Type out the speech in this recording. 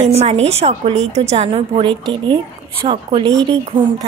মানে সকলেই তো জানো ভোরের ট্রেনে সকলেরই ঘুম।